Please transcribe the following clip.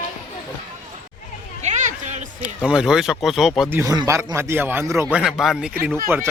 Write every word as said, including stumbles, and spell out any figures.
તમે જોઈ શકો છો, પદીવન પાર્કમાંથી આ વાંદરો કોઈને બહાર નીકળીને ઉપર.